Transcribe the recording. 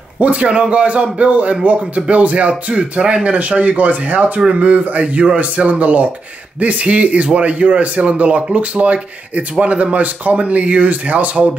What's going on, guys? I'm Bill and welcome to Bill's How To. Today I'm going to show you guys how to remove a Eurocylinder lock. This here is what a Eurocylinder lock looks like. It's one of the most commonly used household